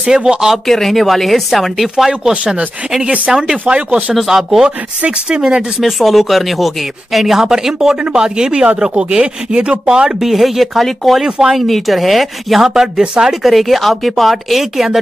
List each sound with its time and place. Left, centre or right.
0.0 s speech: right
0.7 s speech: centre
2.4 s speech: right
3.3 s speech: centre
3.6 s speech: right
4.3 s speech: centre
5.3 s speech: right
5.8 s speech: centre; by 10.1 s right
10.2 s speech: centre
11.2 s speech: right
11.6 s speech: centre
13.0 s speech: right
13.3 s speech: centre